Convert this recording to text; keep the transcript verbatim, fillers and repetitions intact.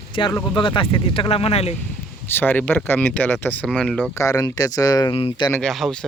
चार लोक बघत असते, ती टकला म्हणाले. सॉरी बरं का, मी त्याला तसं म्हणलो, कारण त्याचं त्यानं काय हौस.